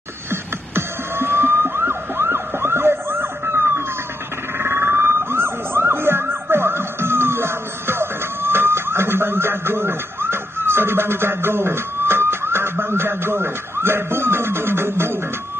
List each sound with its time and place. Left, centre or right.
0.3 s music: right
4.6 s emergency vehicle: right